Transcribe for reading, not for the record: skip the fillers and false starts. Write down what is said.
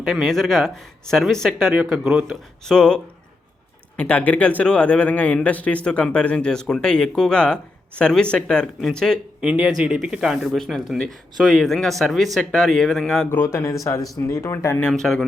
మేజర్గా service sector యొక్క growth. So ఇటు అగ్రికల్చరు, అదేవిధంగా ఇండస్ట్రీస్తో కంపారిజన్ చేసుకుంటే ఎక్కువగా సర్వీస్ సెక్టార్ నుంచే ఇండియా జీడిపికి కాంట్రిబ్యూషన్ వెళ్తుంది. సో ఈ విధంగా సర్వీస్ సెక్టార్ ఏ విధంగా గ్రోత్ అనేది సాధిస్తుంది, ఇటువంటి అన్ని అంశాల గురించి.